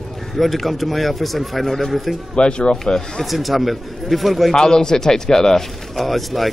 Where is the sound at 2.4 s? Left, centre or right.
Left.